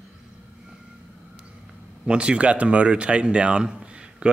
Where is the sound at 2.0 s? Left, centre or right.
Right.